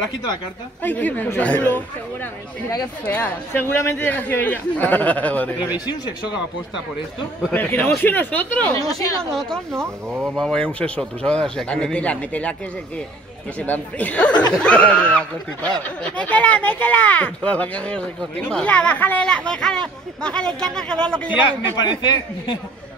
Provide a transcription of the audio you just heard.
¿Le has quitado la carta? Ay, qué seguro. Seguramente. Mira qué fea. Seguramente ya sido ella. ¿Pero habéis sido un sexo que aposta por esto? Pero que no hemos sido nosotros. No, sí, nosotros no. ¿Cómo vamos a ir a un sexo? Tú sabes, si aquí Va, métela, métela que se va a enfriar. Se va a constipar. ¡Métela, métela! Toda la caja se constipa. Mira, bájale el tanga que veas lo que lleva. Tía, me parece.